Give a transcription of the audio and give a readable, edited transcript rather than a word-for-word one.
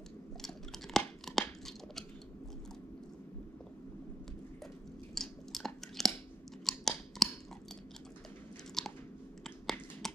(no speech)